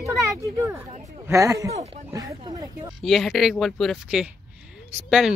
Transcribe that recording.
है। ये hat trick ball पूरब के स्पेल।